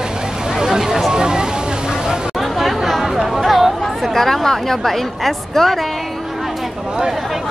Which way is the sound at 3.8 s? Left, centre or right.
Centre.